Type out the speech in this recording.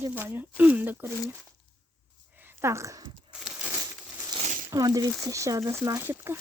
Ріваю до коріння. Так. О, дивіться, ще одна знахідка.